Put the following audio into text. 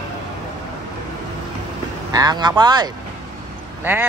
À Ngọc ơi. Nè.